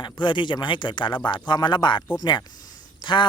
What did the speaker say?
เพื่อที่จะไม่ให้เกิดการระบาดพอมันระบาดปุ๊บเนี่ย ถ้า